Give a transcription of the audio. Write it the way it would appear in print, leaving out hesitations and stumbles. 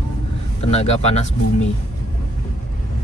Tenaga panas bumi.